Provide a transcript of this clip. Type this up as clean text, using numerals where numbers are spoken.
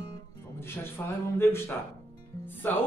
Vamos deixar de falar e vamos degustar. Saúde!